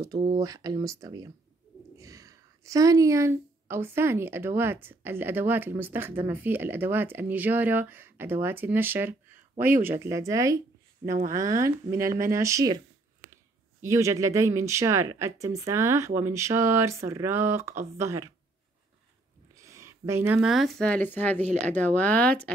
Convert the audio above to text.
السطوح المستوية. ثانيا أو ثاني الأدوات المستخدمة في الأدوات النجارة أدوات النشر، ويوجد لدي نوعان من المناشير، يوجد لدي منشار التمساح ومنشار سراق الظهر. بينما ثالث هذه الأدوات.